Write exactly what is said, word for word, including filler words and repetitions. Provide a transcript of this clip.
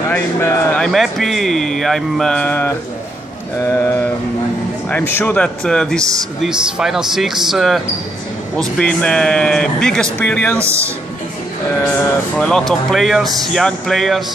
I'm uh, I'm happy. I'm uh, um, I'm sure that uh, this this final six uh, was been a big experience uh, for a lot of players, young players.